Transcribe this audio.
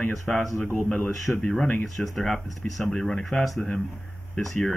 As fast as a gold medalist should be running. It's just there happens to be somebody running faster than him this year.